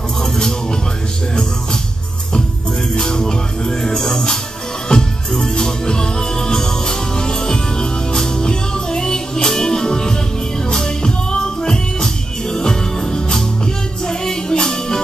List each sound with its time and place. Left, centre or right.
0.2 s music: centre
3.0 s music: left